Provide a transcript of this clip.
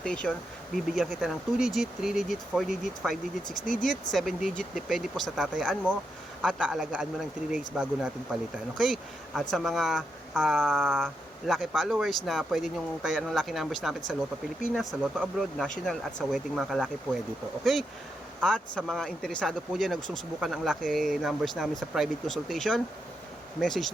Bibigyan kita ng 2 digit, 3 digit, 4 digit, 5 digit, 6 digit, 7 digit, depende po sa tatayaan mo at aalagaan mo ng 3 days bago natin palitan. Okay? At sa mga lucky followers na pwede nyong tayaan ng lucky numbers natin sa Lotto Pilipinas, sa Lotto Abroad, National at sa wedding mga kalaki, pwede po. Okay? At sa mga interesado po dyan na gustong subukan ang lucky numbers namin sa private consultation, message.